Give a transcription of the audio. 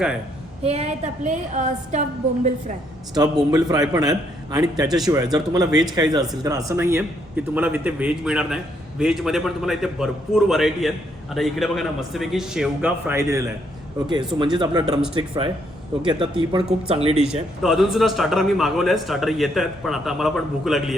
काय? हे आहेत आपले स्टफ बोंबील fry. Stuff बोंबील फ्राय पण आहेत आणि त्याच्याशिवाय जर तुम्हाला व्हेज खायचं असेल तर असं नाही आहे की तुम्हाला इथे व्हेज मिळणार नाही. व्हेजमध्ये पण तुम्हाला इथे भरपूर व्हरायटी आहेत. आता इकडे बघा ना, मस्तपैकी शेवगा फ्राय दिलेला आहे. ओके, सो म्हणजेच आपला drumstick fry. Okay, आता ती पण खूप चांगली डिश आहे. तर अजून सुद्धा स्टार्टर आम्ही मागवले आहेत, स्टार्टर येत आहेत, पण आता आम्हाला पण भूक लागली.